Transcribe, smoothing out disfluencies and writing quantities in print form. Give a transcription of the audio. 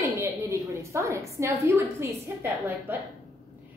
Me at Nitty Gritty Phonics. Now, if you would please hit that like button.